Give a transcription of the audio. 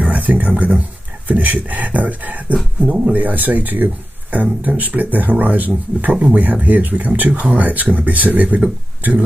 I think I'm going to finish it. Now, normally I say to you, don't split the horizon. The problem we have here is we come too high, it's going to be silly. If we look too